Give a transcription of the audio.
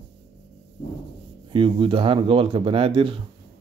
iyo guud ahaan gobolka Banaadir.